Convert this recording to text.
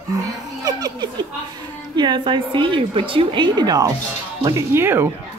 Yes, I see you, but you ate it all. Look at you.